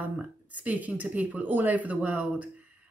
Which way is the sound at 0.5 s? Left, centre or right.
Right.